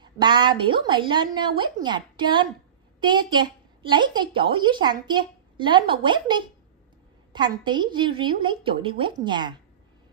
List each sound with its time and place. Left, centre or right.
0.0 s a woman's voice: centre